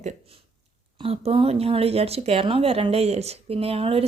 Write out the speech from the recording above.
അപ്പോൾ ഞങ്ങൾ വിചാരിച്ചു കയറണോ കയറണ്ടേ വിചാരിച്ചു. പിന്നെ ഞങ്ങളൊരു